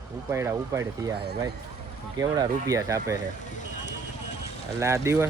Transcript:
ઉપાડ્યા ઉપાડ થયા છે ભાઈ, કેવડા રૂપિયા છાપે છે. એટલે આ દિવસ.